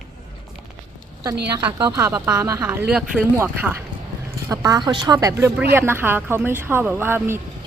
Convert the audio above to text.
ตอนนี้นะคะก็พาป๊าป๊ามาหาเลือกซื้อหมวกค่ะ ป๊าป๊าเขาชอบแบบเรียบๆนะคะ เขาไม่ชอบแบบว่ามี